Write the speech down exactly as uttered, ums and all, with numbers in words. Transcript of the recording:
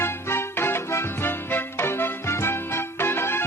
(no speech)